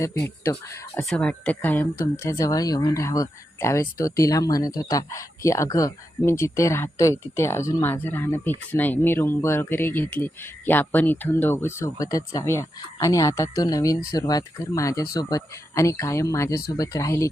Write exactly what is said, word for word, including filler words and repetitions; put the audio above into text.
भेटतो, असं वाटतं कायम तुमच्याजवळ येऊन राहावं. त्यावेळेस तो तिला म्हणत होता की अगं, मी जिथे राहतोय तिथे अजून माझं राहणं फिक्स नाही. मी रूम वगैरे घेतली की आपण इथून दोघं सोबतच जाऊया आणि आता तू नवीन सुरुवात कर माझ्यासोबत आणि कायम माझ्यासोबत राहिली.